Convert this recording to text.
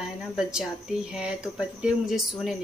है ना बज जाती है, तो पतिदेव मुझे सोने नहीं।